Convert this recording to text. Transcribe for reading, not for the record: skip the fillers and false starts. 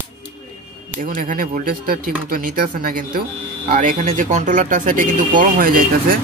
দেখুন এখানে ভোল্টেজটা ঠিক মতো নিতেছে না কিন্তু। আর এখানে যে কন্ট্রোলারটা আছে এটা কিন্তু গরম হয়ে যাইতেছে।